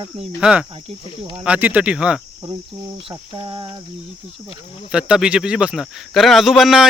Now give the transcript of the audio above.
नाही मी. अटीतटी व्हायला. अतितटी, हां. परंतु सत्ता बीजेपीची बसणार. सत्ता बीजेपीची बसणार, कारण आजोबांना.